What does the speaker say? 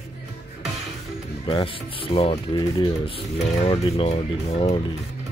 Best slot videos. Lordy, lordy, lordy.